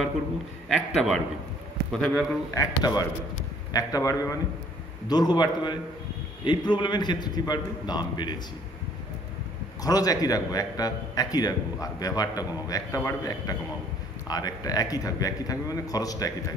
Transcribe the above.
করব? একটা বাড়বে। কোথায় ব্যবহার করবো? একটা বাড়বে। একটা বাড়বে মানে দৈর্ঘ্য বাড়তে পারে। এই প্রবলেমের ক্ষেত্রে কি বাড়বে? দাম বেড়েছে। খরচ একই রাখবো, একটা একই রাখবো, আর ব্যবহারটা কমাবো। একটা বাড়বে, একটা কমাবো, আর একটা একই থাকবে। একই থাকবে মানে খরচটা একই থাকবে।